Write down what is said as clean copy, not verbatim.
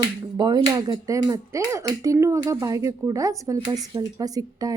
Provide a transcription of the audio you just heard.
Boil ಆಗುತ್ತೆ ಮತ್ತು ತಿನ್ನುವಾಗ ಬಾಯಿಗೆ ಕೂಡ ಸ್ವಲ್ಪ ಸ್ವಲ್ಪ ಸಿಗ್ತಾ.